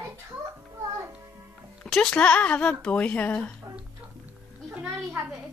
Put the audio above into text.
Just let her have her boy hair. You can only have it if